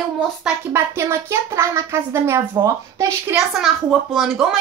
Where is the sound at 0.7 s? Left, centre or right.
Right.